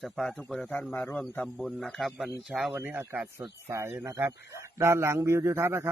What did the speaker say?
จะพาทุกคนท่านมาร่วมทำบุญนะครับวันเช้าวันนี้อากาศสดใสนะครับ ด้านหลังวิวทิวทัศน์นะครับ